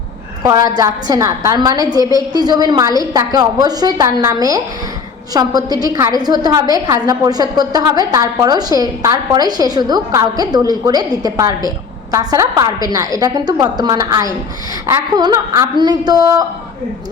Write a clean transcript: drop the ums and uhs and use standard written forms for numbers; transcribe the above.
করা যাচ্ছে না। তার মানে যে ব্যক্তি জমির মালিক তাকে অবশ্যই তার নামে সম্পত্তিটি খারিজ হতে হবে, খাজনা পরিশোধ করতে হবে, তারপরেই সে শুধু কাউকে দলিল করে দিতে পারবে, তাছাড়া পারবে না। এটা কিন্তু বর্তমান আইন। এখন আপনি তো